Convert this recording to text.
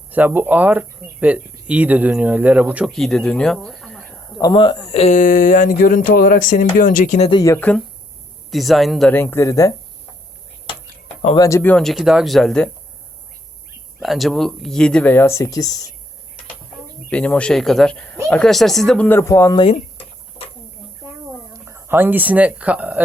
Mesela bu ağır ve iyi de dönüyor. Lera, bu çok iyi de dönüyor. Ama yani görüntü olarak senin bir öncekine de yakın. Dizaynı da renkleri de. Ama bence bir önceki daha güzeldi. Bence bu 7 veya 8. Benim o şey kadar. Arkadaşlar, siz de bunları puanlayın. Ben bunu. Hangisine